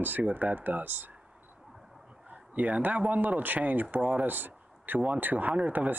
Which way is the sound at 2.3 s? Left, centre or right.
Right.